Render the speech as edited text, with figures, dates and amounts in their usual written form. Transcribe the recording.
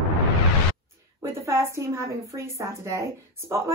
With the first team having a free Saturday, Spotlight